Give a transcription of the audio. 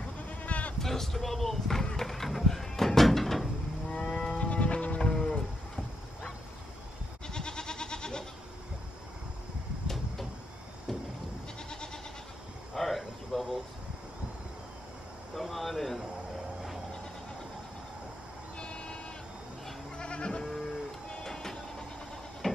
Mr. Bubbles. Yep. All right, Mr. Bubbles. Come on in.